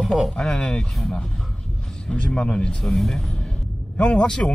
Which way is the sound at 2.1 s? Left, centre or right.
Centre.